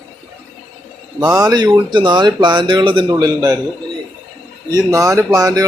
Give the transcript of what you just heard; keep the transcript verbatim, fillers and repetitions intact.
നാല് യൂണിറ്റ്, നാല് പ്ലാന്റുകൾ ഇതിന്റെ ഉള്ളിലുണ്ടായിരുന്നു. ഈ നാല് പ്ലാന്റുകൾ.